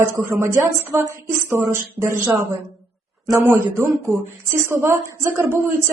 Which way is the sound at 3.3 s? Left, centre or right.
Right.